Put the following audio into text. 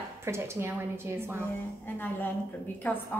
Protecting our energy as well. Yeah, and I learned because